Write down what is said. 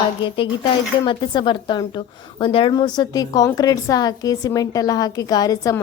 ಹಾಗೆ ತೆಗಿತಾ ಇದ್ದೆ, ಮತ್ತೆ ಸಹ ಬರ್ತಾ ಉಂಟು. ಒಂದೆರಡು ಮೂರು ಸತಿ ಕಾಂಕ್ರೀಟ್ ಸಹ ಹಾಕಿ, ಸಿಮೆಂಟ್ ಎಲ್ಲ ಹಾಕಿ ಗಾರೆ ಸಹ.